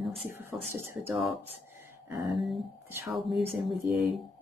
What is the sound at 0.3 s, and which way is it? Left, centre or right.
Speech, centre.